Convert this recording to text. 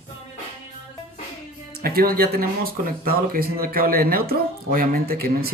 Aquí ya tenemos conectado lo que viene siendo el cable de neutro, obviamente que no.